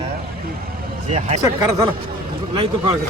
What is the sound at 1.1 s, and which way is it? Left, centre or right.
Speech, right.